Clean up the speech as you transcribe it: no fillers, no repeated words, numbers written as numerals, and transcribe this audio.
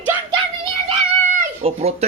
জনকে আমি নিয়ে যাই। ও প্রত্যেক।